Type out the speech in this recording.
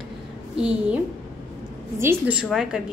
И здесь душевая кабина.